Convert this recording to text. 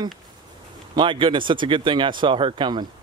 My goodness, that's a good thing I saw her coming.